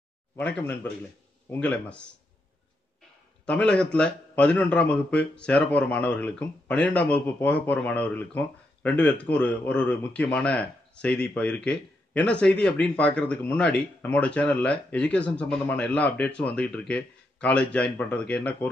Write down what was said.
வணக்கம் நண்பர்களே, உங்கள் எம்எஸ். தமிழகத்தில் 11ஆம் வகுப்பு சேரப்போகிற மாணவர்களுக்கும் 12ஆம் வகுப்பு போக போகிற மாணவர்களுக்கும் ரெண்டு பேர்த்துக்கும் ஒரு ஒரு முக்கியமான செய்தி இப்போ இருக்குது. என்ன செய்தி அப்படின்னு பார்க்குறதுக்கு முன்னாடி நம்மளோட சேனலில் எஜுகேஷன் சம்மந்தமான எல்லா அப்டேட்ஸும் வந்துக்கிட்டு இருக்கு. காலேஜ் ஜாயின் பண்ணுறதுக்கு என்ன கோர்ஸ்.